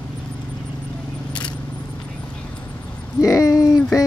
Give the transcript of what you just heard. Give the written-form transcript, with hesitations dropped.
Yay,